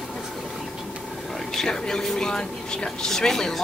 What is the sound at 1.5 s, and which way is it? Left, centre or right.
A man's voice, centre.